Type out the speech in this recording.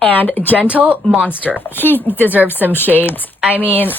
And Gentle Monster. He deserves some shades. I mean,